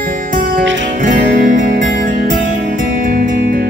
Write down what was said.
(no speech)